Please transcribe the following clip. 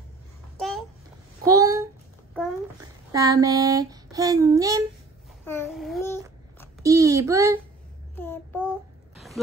네. 공. 공. 그다음에 햇님. 아니. 이불. 해보.